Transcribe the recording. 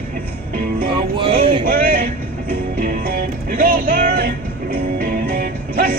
Away. Away. You're gonna learn.